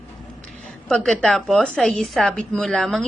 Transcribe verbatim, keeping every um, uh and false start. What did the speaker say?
Pagkatapos ay isabit mo lamang.